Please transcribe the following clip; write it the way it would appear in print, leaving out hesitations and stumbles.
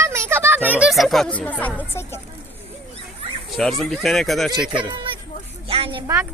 Kapatmayın, kapatmayın. Tamam, Dursun konuşmasak kapatmayayım, tamam. da çekin. Şarjım bitene kadar çekerim. Yani bak.